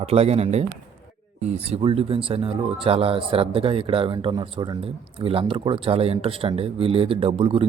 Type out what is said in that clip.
అట్లాగేనండి ఈ civil defence అనే వాళ్ళు చాలా శ్రద్ధగా ఇక్కడ వింటున్నారు చూడండి. వీళ్ళందరూ కూడా చాలా ఇంట్రెస్ట్ అండి. వీళ్ళు ఏది డబ్బుల గురించి.